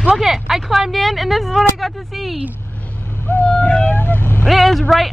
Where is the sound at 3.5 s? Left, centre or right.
Left.